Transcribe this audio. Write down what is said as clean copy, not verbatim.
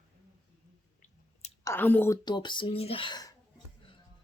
아무것도 없습니다.